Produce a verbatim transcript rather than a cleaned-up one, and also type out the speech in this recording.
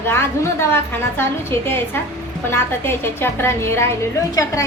अजून दवाखाना चालूच आहे त्याचा, पण आता त्याच्या चक्राने राहिले, लय चक्रा.